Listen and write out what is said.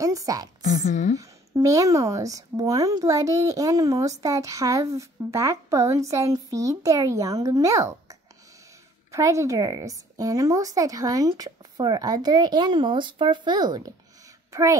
insects. Mammals, warm-blooded animals that have backbones and feed their young milk. Predators, animals that hunt for other animals for food. Prey,